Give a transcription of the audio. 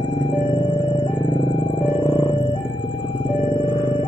(no speech)